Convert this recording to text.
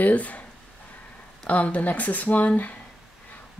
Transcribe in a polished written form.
With the Nexus One.